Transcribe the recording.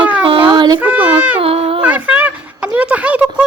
ค่ะแล้วเข้ามาค่ะ มาค่ะ อันนี้เราจะให้ทุกคน